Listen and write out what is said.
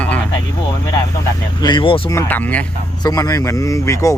ใส่รีโวมันไม่ได้มันต้องดัดแหนบ รีโวซุ้มมันต่ำไง ซุ้มมันไม่เหมือนวีโก้